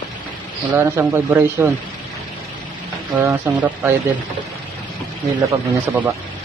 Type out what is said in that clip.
Wala na siyang vibration. Wala na siyang rough idle. Nilapag mo niya sa baba.